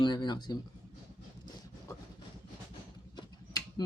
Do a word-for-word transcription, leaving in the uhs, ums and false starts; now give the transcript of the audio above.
เลยพี่น้องซิม